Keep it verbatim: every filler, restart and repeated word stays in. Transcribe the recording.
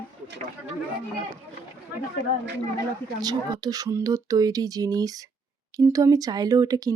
কত সুন্দর তৈরি জিনিস, কিন্তু আমি চাইলেও এটা কিন।